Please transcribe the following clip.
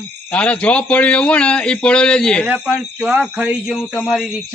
તારે જો પડ્યું એવું ને એ પડ્યો લેજે. અરે પણ ચો ખાઈ ગયો હું તમારી રિક્ષા.